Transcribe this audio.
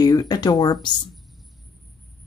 Adorbs.